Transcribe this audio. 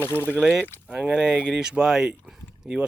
സുഹൃത്തുക്കളെ, അങ്ങനെ ഗിരീഷ് ഭായ് ഈ